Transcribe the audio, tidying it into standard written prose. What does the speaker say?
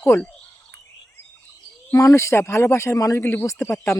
মানুষরা, ভালোবাসার মানুষগুলি বুঝতে পারতাম।